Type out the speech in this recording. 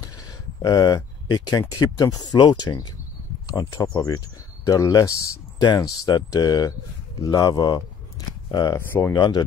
It can keep them floating on top of it. They're less dense than the lava flowing under.